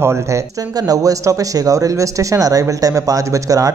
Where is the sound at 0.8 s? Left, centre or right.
Right.